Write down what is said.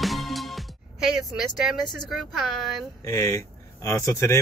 Hey, it's Mr. and Mrs. Groupon. Hey, so today